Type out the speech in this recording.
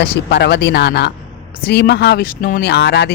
పర్వదినాన శ్రీ మహావిష్ణువుని.